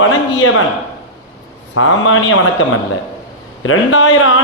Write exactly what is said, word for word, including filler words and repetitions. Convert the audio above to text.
வணங்கியவன். சாமானிய வணக்கம் அல்ல. இரண்டாயிரம்.